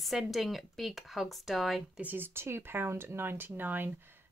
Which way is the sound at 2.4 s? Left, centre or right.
Right.